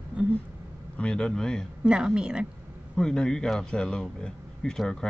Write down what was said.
Mm-hmm. I mean, it doesn't me. No, me either. Well, you know, you got upset a little bit. You started crying.